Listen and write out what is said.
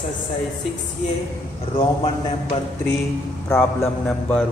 Exercise 6A, Roman number 3, problem number